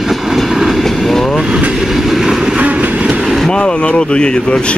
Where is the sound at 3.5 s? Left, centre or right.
Left.